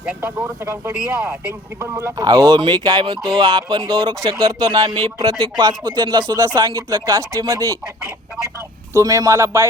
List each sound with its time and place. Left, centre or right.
0.2 s speech: right
1.2 s speech: centre
2.1 s speech: right
6.4 s speech: right
8.9 s speech: right